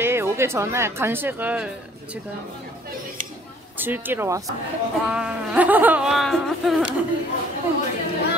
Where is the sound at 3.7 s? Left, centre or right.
Centre.